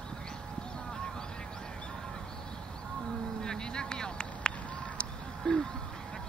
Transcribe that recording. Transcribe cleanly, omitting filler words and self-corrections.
うん。